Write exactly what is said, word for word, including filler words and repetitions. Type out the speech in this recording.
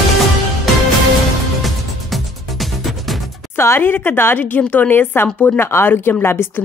శారీరక దారిద్ర్యంతోనే సంపూర్ణ ఆరోగ్యం లభిస్తుంది.